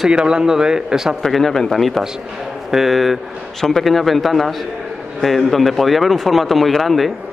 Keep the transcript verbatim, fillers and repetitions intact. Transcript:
Seguir hablando de esas pequeñas ventanitas. Eh, son pequeñas ventanas eh, donde podría haber un formato muy grande.